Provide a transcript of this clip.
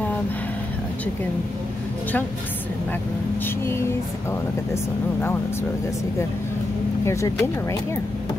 Have chicken chunks and macaroni and cheese. Oh, look at this one. Oh, that one looks really good. So you got, here's your dinner right here.